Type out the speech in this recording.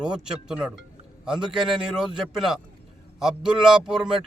రోజు చెప్తున్నాడు. అందుకే నేను ఈరోజు చెప్పిన అబ్దుల్లాపూర్ మెట్.